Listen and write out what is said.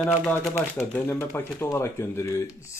Genelde arkadaşlar deneme paketi olarak gönderiyor.